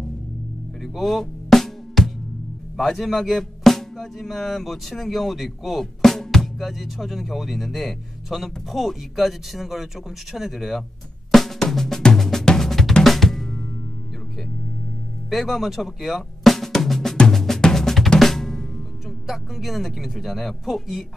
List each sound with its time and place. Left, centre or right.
0.8 s music: centre
2.8 s speech: centre
11.3 s drum: centre
15.2 s speech: centre
17.2 s drum: centre
18.2 s speech: centre